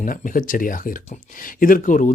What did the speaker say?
மிகச்சரியாக இருக்கும். இதற்கு ஒரு